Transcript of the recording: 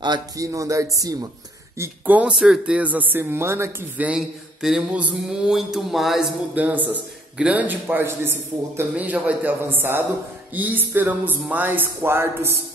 aqui no andar de cima. E com certeza semana que vem teremos muito mais mudanças. Grande parte desse forro também já vai ter avançado e esperamos mais quartos.